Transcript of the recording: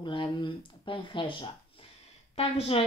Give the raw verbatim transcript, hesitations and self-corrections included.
Bólem pęcherza. Także